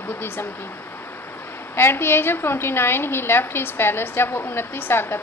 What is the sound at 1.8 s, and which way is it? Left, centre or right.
A woman's voice, left.